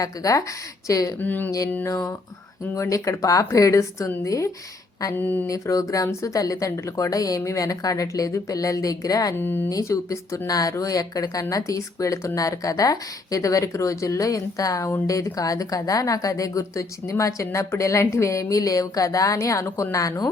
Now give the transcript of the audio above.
చక్కగా ఎన్నో. ఇంకోండి ఇక్కడ పాప ఏడుస్తుంది. అన్ని ప్రోగ్రామ్స్ తల్లిదండ్రులు కూడా ఏమీ వెనకాడట్లేదు, పిల్లల దగ్గర అన్నీ చూపిస్తున్నారు, ఎక్కడికన్నా తీసుకువెళుతున్నారు కదా. ఇదివరకు రోజుల్లో ఇంత ఉండేది కాదు కదా. నాకు అదే గుర్తొచ్చింది, మా చిన్నప్పుడు ఇలాంటివి ఏమీ లేవు కదా అని అనుకున్నాను.